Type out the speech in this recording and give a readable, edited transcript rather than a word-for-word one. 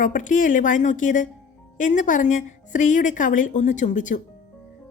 പ്രോപ്പർട്ടിയല്ലേ വായി നോക്കിയത് എന്ന് പറഞ്ഞ് ശ്രീയുടെ കവളിൽ ഒന്ന് ചുംബിച്ചു.